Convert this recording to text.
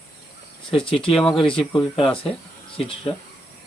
সে চিঠি আমাকে receive copy আসে চিঠিটা।